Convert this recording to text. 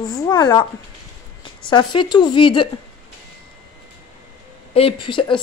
Voilà. Ça fait tout vide. Et puis.